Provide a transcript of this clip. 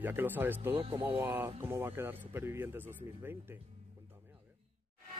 Ya que lo sabes todo, ¿cómo va a quedar Supervivientes 2020? Cuéntame, a ver.